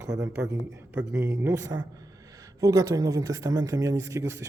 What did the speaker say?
Przykładem Pagninusa, Wulgatą i Nowym Testamentem Janickiego z